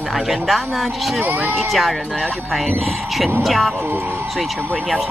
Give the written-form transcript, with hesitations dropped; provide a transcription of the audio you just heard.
Agenda 呢，就是我们一家人呢要去拍全家福，所以全部一定要穿。